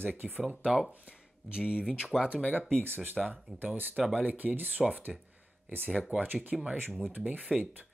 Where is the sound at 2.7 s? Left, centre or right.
Right.